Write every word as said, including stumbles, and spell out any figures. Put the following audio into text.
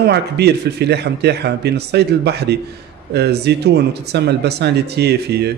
كبير في الفلاحة نتاعها بين الصيد البحري، الزيتون، وتتسمى ال bassin laitier في.